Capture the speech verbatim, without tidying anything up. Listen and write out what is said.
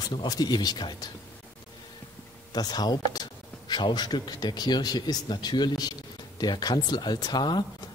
Hoffnung auf die Ewigkeit. Das Hauptschaustück der Kirche ist natürlich der Kanzelaltar.